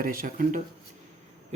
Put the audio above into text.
रेषाखंड.